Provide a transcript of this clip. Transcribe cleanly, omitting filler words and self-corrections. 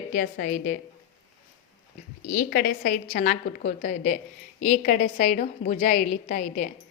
ವ್ಯತ್ಯಾಸ ಇದೆ. ಈ ಕಡೆ ಸೈಡ್ ಚೆನ್ನಾಗಿ ಕುತ್ಕೊಳ್ತಾ ಇದೆ, ಈ ಕಡೆ ಸೈಡು ಭುಜ ಇಳಿತಾ ಇದೆ.